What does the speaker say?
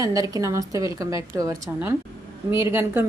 అందరికీ నమస్తే, welcome back to our channel. మీరు కనుక